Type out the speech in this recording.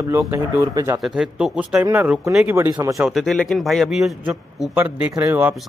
लोग कहीं टूर पे जाते थे तो उस टाइम ना रुकने की बड़ी समस्या होती थी, लेकिन भाई अभी ये जो ऊपर देख रहे हो आप इस